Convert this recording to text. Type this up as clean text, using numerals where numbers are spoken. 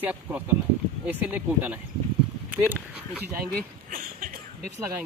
आपको क्रॉस करना है, ऐसे लेग को उठाना है, फिर नीचे जाएंगे, डिप्स लगाएंगे।